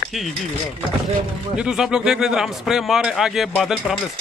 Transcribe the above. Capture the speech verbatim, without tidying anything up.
ठीक है ठीक है। ये दोस्तों आप लोग देख रहे हैं, हम स्प्रे मारे आगे बादल पर हमने।